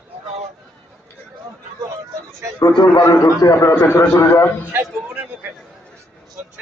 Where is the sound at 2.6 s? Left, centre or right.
Left.